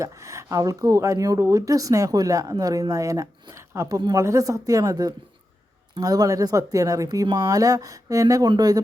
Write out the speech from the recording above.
അവൾക്ക് അനിയോട് ഒരു സ്നേഹമില്ല എന്ന് പറയും നയന. അപ്പം വളരെ സത്യമാണത്, അത് വളരെ സത്യമാണ്. അറിയാം. ഇപ്പോൾ ഈ മാല എന്നെ കൊണ്ടുപോയത്.